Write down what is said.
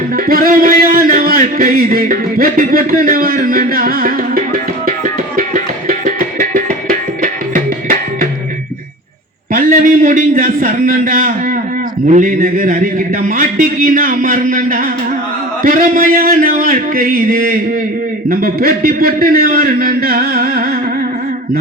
பொறுமையான வாழ்க்கை இது, போட்டி போட்டுன்னு வரணும்டா. பல்லவி முடிஞ்ச சரணண்டா, முல்லை நகர் அருகிட்ட மாட்டிக்கினா மரணண்டா. பொறுமையான வாழ்க்கை இது, நம்ம போட்டி போட்டுன்னு வரணும்டா.